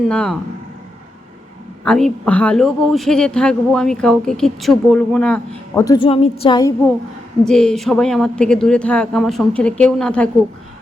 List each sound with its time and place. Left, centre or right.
0.1 s a man's voice: centre
1.8 s a man's voice: centre
7.4 s a man's voice: centre